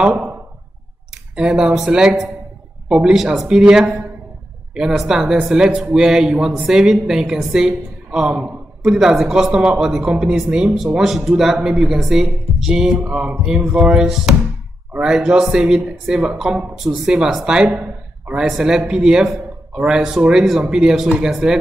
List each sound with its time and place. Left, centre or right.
0.0 s speech: centre